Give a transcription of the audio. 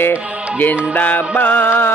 जिंदाबाद।